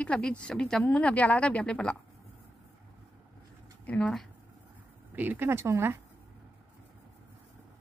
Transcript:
அப்படி அப்படி ஜம்முன்னு அப்படியே அழகாக அப்படி அப்ளை பண்ணலாம். இருங்க வரேன். இப்படி இருக்குன்னு வச்சுக்கோங்களேன்.